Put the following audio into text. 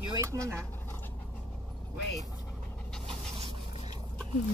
You wait muna. Wait.